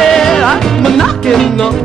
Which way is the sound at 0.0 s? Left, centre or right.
Centre.